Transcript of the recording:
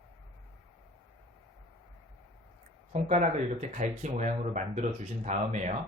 손가락을 이렇게 갈퀴 모양으로 만들어 주신 다음에요.